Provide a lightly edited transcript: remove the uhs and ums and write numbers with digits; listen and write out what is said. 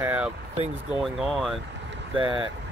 Have things going on that